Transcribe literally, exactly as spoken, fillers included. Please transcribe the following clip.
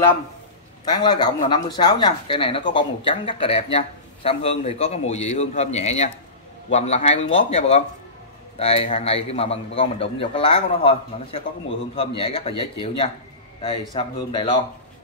lăm, tán lá rộng là năm mươi sáu nha. Cây này nó có bông màu trắng rất là đẹp nha. Sam hương thì có cái mùi vị hương thơm nhẹ nha. Hoành là hai mươi mốt nha bà con. Đây, hàng này khi mà bà con mình đụng vào cái lá của nó thôi là nó sẽ có cái mùi hương thơm nhẹ rất là dễ chịu nha. Đây, sam hương Đài Loan.